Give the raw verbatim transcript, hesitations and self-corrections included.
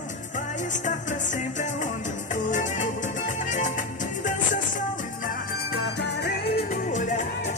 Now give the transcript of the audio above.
Vai estar pra sempre aonde eu for. Dança, sol e mar, guardarei no olhar.